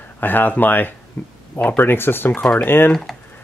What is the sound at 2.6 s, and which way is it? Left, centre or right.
Speech, left.